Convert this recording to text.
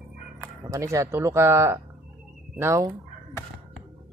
Kani siya tulo ka now.